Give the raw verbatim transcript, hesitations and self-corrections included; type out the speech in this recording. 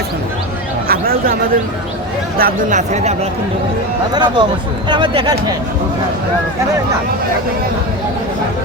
আপনারা তো আমাদের দাম না ছেড়ে আপনারা কিনবেন। অবশ্যই। আমার দেখা শেষ। না।